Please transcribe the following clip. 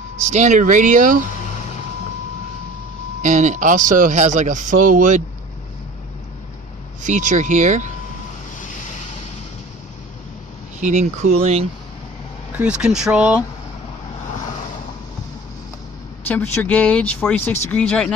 Standard radio, and it also has like a faux wood feature here. Heating, cooling, cruise control, temperature gauge, 46 degrees right now.